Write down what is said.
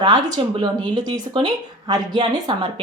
రాగి చెంబులో నీళ్లు తీసుకొని అర్ఘ్యాన్ని సమర్పించాలి.